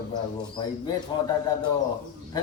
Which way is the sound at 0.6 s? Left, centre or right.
Centre.